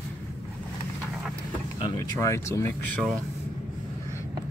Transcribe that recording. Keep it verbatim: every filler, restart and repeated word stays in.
And we try to make sure.